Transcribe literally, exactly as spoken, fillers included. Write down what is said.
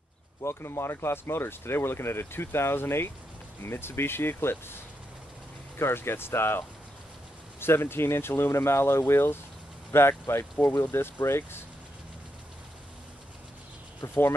Welcome to Modern Classic Motors. Today we're looking at a two thousand eight Mitsubishi Eclipse. Car's got style. seventeen inch aluminum alloy wheels, backed by four-wheel disc brakes. Performance.